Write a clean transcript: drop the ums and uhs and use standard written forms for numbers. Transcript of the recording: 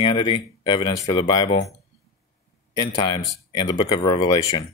Evidence for the Bible, End Times, and the Book of Revelation.